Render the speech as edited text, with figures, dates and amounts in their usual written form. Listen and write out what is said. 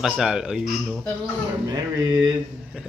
Kasal. Ayun, no. We're married.